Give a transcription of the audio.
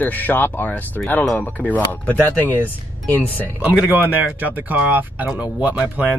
Shop RS3. I don't know, I could be wrong. But that thing is insane. I'm gonna go in there, drop the car off. I don't know what my plans